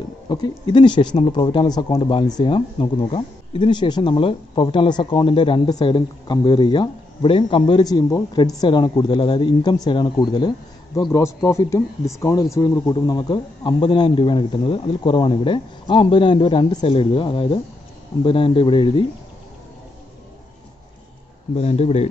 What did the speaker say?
Okay, ഇതിന് ശേഷം നമ്മൾ profit and loss account balance ചെയ്യണം. നമുക്ക് നോക്കാം. ഇതിന് ശേഷം നമ്മൾ profit and loss അക്കൗണ്ടിന്റെ രണ്ട് സൈഡും കമ്പയർ ചെയ്യുക. ഇവിടെയും കമ്പയർ ചെയ്യുമ്പോൾ ക്രെഡിറ്റ് സൈഡാണ് കൂടുതൽ, അതായത് ഇൻകം സൈഡാണ് കൂടുതൽ. ഇപ്പോൾ ഗ്രോസ് പ്രോഫിറ്റും ഡിസ്കൗണ്ട് റിസീവ്ഡും കൂടി കൂട്ടുമ്പോൾ നമുക്ക് 50,000 രൂപയാണ് കിട്ടുന്നത്. അതിൽ കുറവാണ് ഇവിടെ. ആ 50,000 രൂപ രണ്ട് സൈഡിൽ എഴുതുക. അതായത് 50,000 രൂപ ഇവിടെ എഴുതി, 50,000 രൂപ ഇവിടെ എഴുതി.